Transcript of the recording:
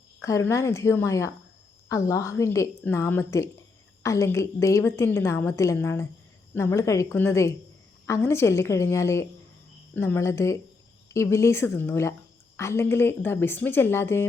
കരുണാനിധിയുമായ അള്ളാഹുവിന്റെ നാമത്തിൽ അല്ലെങ്കിൽ ദൈവത്തിന്റെ നാമത്തിൽ എന്നാണ് നമ്മൾ കഴിക്കുന്നതേ. അങ്ങനെ ചൊല്ലിക്കഴിഞ്ഞാൽ നമ്മളത് ഇബിലീസ് തിന്നൂല. അല്ലെങ്കിൽ ഇതാ ബിസ്മി ചെല്ലാതെ.